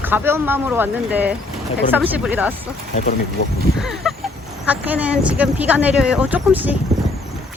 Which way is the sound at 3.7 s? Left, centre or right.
Centre.